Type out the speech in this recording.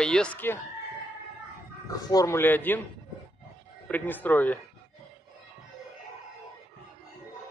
Поездки к Формуле 1 в Приднестровье.